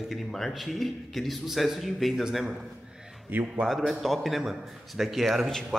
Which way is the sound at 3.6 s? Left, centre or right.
Centre.